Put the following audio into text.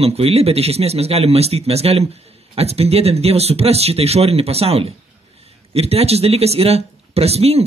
Kvaili, bet iš esmės mes galim mąstyt, mes galim atspindėdami Dievą suprast šitą išorinį pasaulį. Ir trečias dalykas yra prasminga.